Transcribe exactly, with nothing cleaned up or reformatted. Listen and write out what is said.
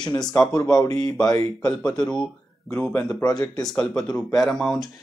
Is Kapurbawdi by Kalpataru Group and the project is Kalpataru Paramount.